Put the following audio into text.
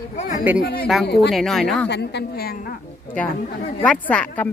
เป็นปางกูหน่อยๆ เนาะ สันกำแพงเนาะ จ้ะ วัดสะกำ